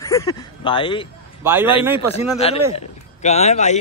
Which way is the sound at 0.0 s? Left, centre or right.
Centre.